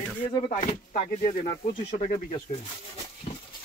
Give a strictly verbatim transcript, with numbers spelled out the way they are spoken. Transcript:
নিয়ে যাবে তাকে তাকে দিয়ে দেন, আর পঁচিশশো টাকা বিকাশ করেন।